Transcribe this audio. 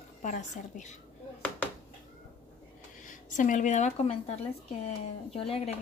para servir. Se me olvidaba comentarles que yo le agregué